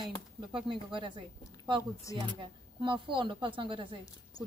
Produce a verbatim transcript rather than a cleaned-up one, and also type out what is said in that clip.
Ndopakunenge kwakaita sei, kwakudziya. Ndika kuma four ndopakutanga kuita sei.